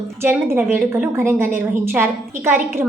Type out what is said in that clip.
జన్మదిన వేడుకలు ఘనంగా నిర్వహించారు. ఈ కార్యక్రమం.